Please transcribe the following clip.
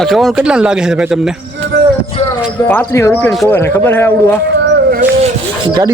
આ કવર કેટલાનું લાગે છે ભાઈ તમને? 3500 રૂપિયાનું કવર છે, ખબર છે આવડું આ ગાડી.